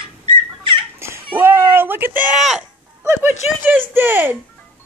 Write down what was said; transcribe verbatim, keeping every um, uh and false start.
Whoa, look at that! Look what you just did!